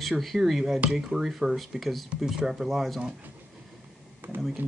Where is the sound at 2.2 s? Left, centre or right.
Centre.